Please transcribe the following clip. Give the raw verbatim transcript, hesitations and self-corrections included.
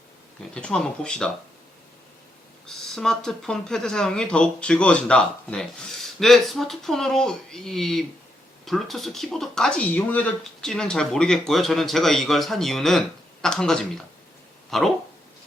네, 대충 한번 봅시다. 스마트폰 패드 사용이 더욱 즐거워진다. 네. 근데 스마트폰으로 이 블루투스 키보드까지 이용해야 될지는 잘 모르겠고요. 저는 제가 이걸 산 이유는 딱 한 가지입니다. 바로